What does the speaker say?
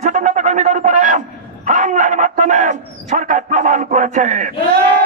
নেতাকর্মীদের উপরে হামলার মাধ্যমে সরকার প্রমাণ করেছে।